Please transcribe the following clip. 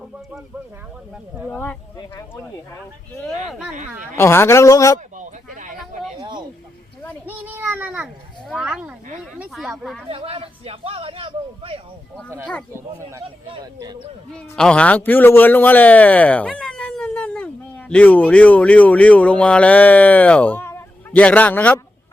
ร้อย นั่นหาง เอาหางกำลังลงครับ นี่นี่นั่นนั่นนั่นล้างน่ะไม่เสียบเลย เอาหางผิวระเวินลงมาแล้ว นั่นนั่นนั่นนั่น ริ้วริ้วริ้วริ้วลงมาแล้ว แยกร่างนะครับ